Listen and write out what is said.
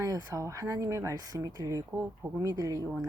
하여서 하나님의 말씀이 들리고 복음이 들리기.